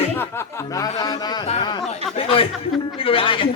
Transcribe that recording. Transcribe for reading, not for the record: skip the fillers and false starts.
นะนะนะนะ พี่กุยพี่กุยเป็นอะไรกัน